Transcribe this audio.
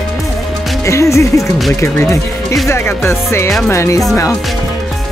He's gonna lick everything. He's got the salmon. He smells.